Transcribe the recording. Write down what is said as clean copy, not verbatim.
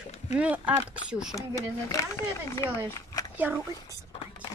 Ну, от Ксюши. Игорь, зачем ты это делаешь? Я ролик снимаю.